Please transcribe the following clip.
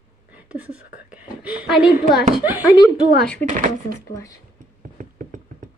Das ist so geil. I need blush. I need blush. What the hell is this blush?